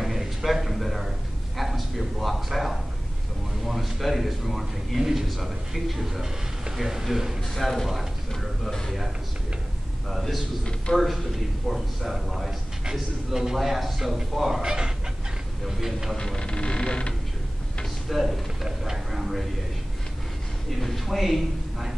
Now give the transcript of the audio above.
Electromagnetic spectrum that our atmosphere blocks out. So when we want to study this, we want to take images of it, pictures of it. We have to do it with satellites that are above the atmosphere. This was the first of the important satellites. This is the last so far. There'll be another one in the near future to study that background radiation. In between